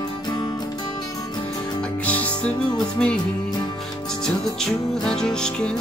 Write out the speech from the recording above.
I guess she's through with me. To tell the truth, I just can't.